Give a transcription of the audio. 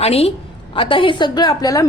आणि आता हे सगळं आपल्याला